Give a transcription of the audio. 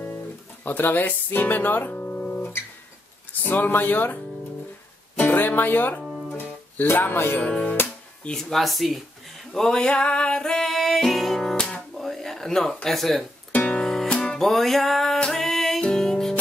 Otra vez si menor, sol mayor, re mayor, la mayor. Y va así. Voy a reír, voy a... No, ese. Voy a reír.